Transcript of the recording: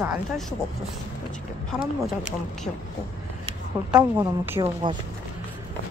안 살 수가 없었어. 솔직히 파란 모자도 너무 귀엽고 볼따구가 너무 귀여워가지고.